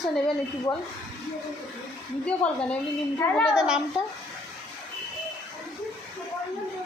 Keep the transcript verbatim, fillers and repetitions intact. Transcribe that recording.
নেবেন একটু বল। Video call কেন, এমনি মুখে বলে দে নামটা।